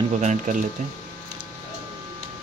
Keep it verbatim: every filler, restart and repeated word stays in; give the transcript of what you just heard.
को कनेक्ट कर लेते हैं।